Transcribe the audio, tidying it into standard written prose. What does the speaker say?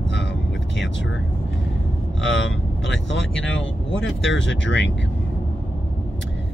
with cancer. But I thought, you know, what if there's a drink